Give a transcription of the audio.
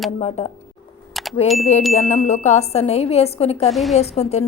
అనమాట. వేడి వేడి అన్నంలో కాస్త నెయ్యి వేసుకొని కర్రీ వేసుకొని.